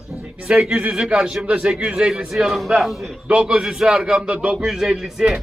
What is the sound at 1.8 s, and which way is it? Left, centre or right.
Speech, right.